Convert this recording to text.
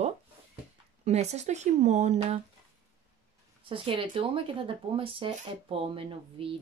Μέσα στο χειμώνα. Σας χαιρετούμε και θα τα πούμε σε επόμενο βίντεο.